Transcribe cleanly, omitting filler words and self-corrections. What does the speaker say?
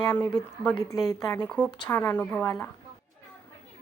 आम्ही बघितले इथं आणि खूप छान अनुभव आला.